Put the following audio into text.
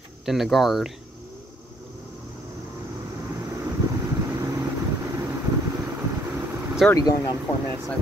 than the guard. It's already going on 4 minutes and I've